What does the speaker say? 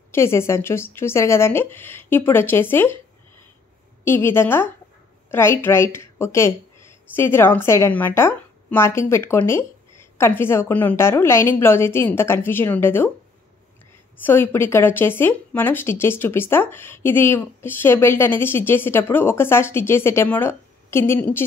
చేసేసాను. చూసారు కదండి. ఇప్పుడు వచ్చేసి ఈ విధంగా right right, okay. So ఇది రాంగ్ సైడ్ అనమాట. మార్కింగ్ పెట్టుకోండి, కన్ఫ్యూజ్ అవ్వకుండా ఉంటారు. లైనింగ్ బ్లౌజ్ అయితే ఇంత కన్ఫ్యూజన్ ఉండదు. సో ఇప్పుడు ఇక్కడ వచ్చేసి మనం స్టిచ్ చేసి చూపిస్తా. ఇది షేప్ బెల్ట్ అనేది స్టిచ్ చేసేటప్పుడు ఒకసారి స్టిచ్ చేసేటప్పుడు కింది నుంచి.